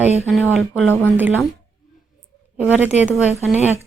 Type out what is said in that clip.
তাই এখানে অল্প লবণ দিলাম। এবারে দিয়ে দেবো এখানে 1